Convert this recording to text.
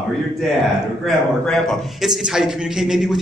Or your dad or grandma or grandpa. It's how you communicate maybe with